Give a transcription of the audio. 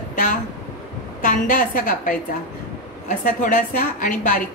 आता कांदा असा कापायचा, असा थोडासा आणि बारीक.